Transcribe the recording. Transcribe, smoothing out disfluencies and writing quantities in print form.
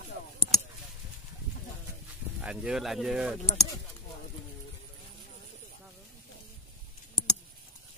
Lanjut, lanjut.